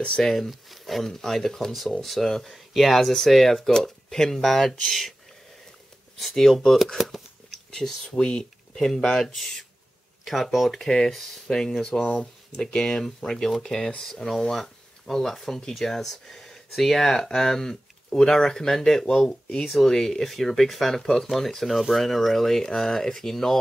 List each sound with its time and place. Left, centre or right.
0.2 s speech: centre
6.1 s speech: centre
8.2 s speech: left; by 10.8 s centre
10.8 s speech: centre